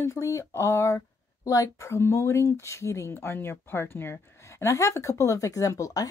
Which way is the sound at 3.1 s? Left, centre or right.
Left.